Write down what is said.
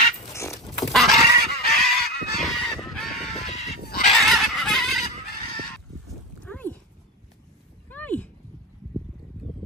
Hi. Hi.